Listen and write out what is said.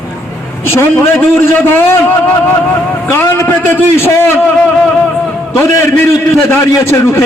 শোন রে দুর্যোধন, কান পেতে তুই শোন, তোদের বিরুদ্ধে দাঁড়িয়েছে রুখে।